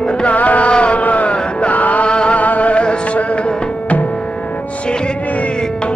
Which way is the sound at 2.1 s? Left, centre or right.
Left.